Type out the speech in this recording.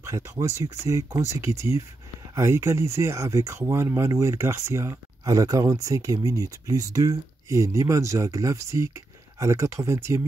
Après trois succès consécutifs, a égalisé avec Juan Manuel Garcia à la 45e minute plus 2 et Nemanja Glavsic à la 80e.